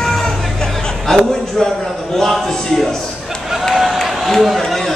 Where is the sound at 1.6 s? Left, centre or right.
Centre.